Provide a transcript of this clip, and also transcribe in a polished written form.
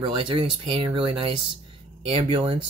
Lights, everything's painted really nice. Ambulance.